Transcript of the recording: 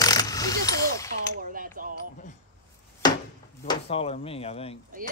He's just a little taller, that's all. Bill's taller than me, I think.